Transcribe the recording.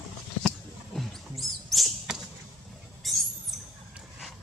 (no speech)